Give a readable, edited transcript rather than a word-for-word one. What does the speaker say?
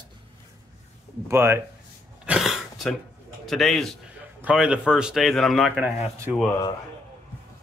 But today's probably the first day that I'm not going to have to.